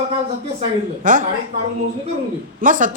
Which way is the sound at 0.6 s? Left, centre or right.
Right.